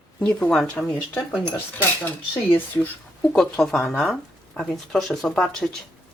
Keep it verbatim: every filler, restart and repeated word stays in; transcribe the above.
Nie wyłączam jeszcze, ponieważ sprawdzam, czy jest już ugotowana. A więc proszę zobaczyć.